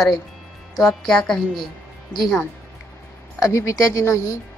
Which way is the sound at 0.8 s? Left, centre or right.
Centre.